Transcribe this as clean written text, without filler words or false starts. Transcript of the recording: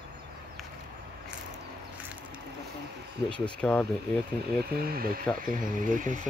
Which was carved in 1818 by Captain Henry Wilkinson.